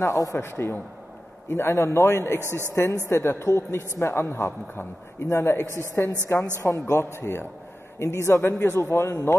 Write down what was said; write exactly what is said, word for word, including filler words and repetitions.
Auferstehung, in einer neuen Existenz, der der Tod nichts mehr anhaben kann, in einer Existenz ganz von Gott her, in dieser, wenn wir so wollen, neuen